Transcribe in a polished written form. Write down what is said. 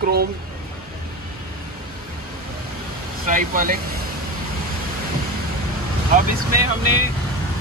Chrome stripe वाले। अब इसमें हमने